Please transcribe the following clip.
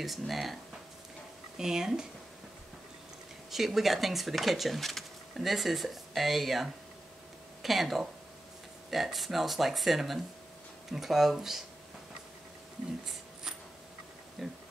Using that. And we got things for the kitchen. And this is a candle that smells like cinnamon and cloves. It's